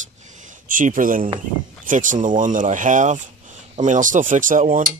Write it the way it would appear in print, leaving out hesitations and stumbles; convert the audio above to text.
Cheaper than fixing the one that I have. I mean, I'll still fix that one.